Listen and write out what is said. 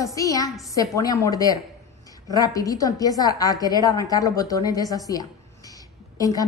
Silla se pone a morder. Rapidito empieza a querer arrancar los botones de esa silla. En cambio,